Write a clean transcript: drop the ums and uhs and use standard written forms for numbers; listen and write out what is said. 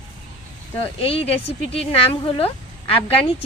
তো এই রেসিপিটির নাম হলো আফগানি।